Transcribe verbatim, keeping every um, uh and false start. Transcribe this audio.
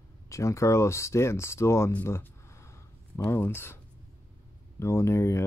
Giancarlo Stanton still on the Marlins. Nolan